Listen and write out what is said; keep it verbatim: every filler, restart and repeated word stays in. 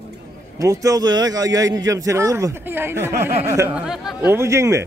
Muhtar olarak yayınlayacağım seni, olur mu? Yayınlama, yayınlama. Olmayacak mı?